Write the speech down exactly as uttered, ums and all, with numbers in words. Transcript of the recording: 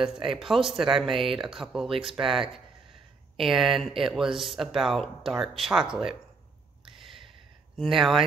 A post that I made a couple of weeks back, and it was about dark chocolate. Now, I